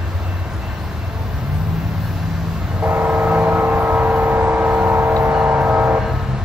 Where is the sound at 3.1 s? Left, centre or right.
Right.